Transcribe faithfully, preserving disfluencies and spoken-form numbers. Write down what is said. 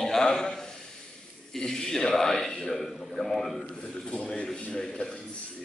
Et puis, voilà, et puis euh, donc évidemment, le, le fait de tourner le film avec Catrice.